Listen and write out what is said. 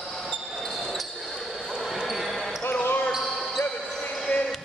Cut hard. Kevin, sneak in.